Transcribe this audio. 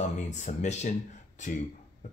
Means submission to